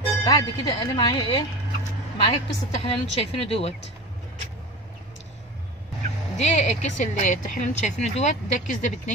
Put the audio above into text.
بعد كده أنا معايا إيه؟ معايا كيس الطحينه اللي انتوا شايفينه دوت. دي كيس الطحينه اللي انتوا شايفينه دوت، ده الكيس ده ب 2.